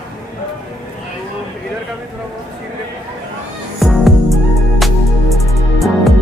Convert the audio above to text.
तो इधर का भी थोड़ा बहुत सीन देखो।